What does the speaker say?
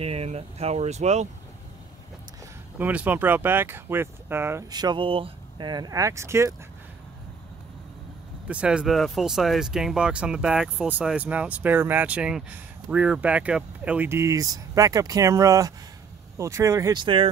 In power as well. Loominous bumper out back with a shovel and axe kit. This has the full-size gang box on the back, full-size mount spare matching, rear backup LEDs, backup camera, little trailer hitch there.